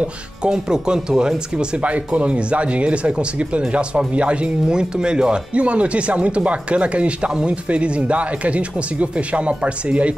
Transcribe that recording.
Compra o quanto antes que você vai economizar dinheiro e você vai conseguir planejar sua viagem muito melhor. E uma notícia muito bacana que a gente está muito feliz em dar é que a gente conseguiu fechar uma parceria aí.